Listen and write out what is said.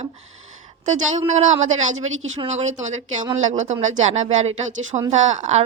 তো যাই হোক না কেন, আমাদের রাজবাড়ি কৃষ্ণনগরে তোমাদের কেমন লাগলো তোমরা জানাবে। আর এটা হচ্ছে সন্ধ্যা।